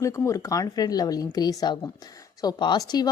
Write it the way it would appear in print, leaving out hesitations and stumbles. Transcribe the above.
உங்களுக்கும் ஒரு confident level increase ஆகும். ஸோ பாசிட்டிவாக.